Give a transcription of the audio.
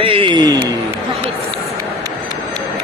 Hey. Nice.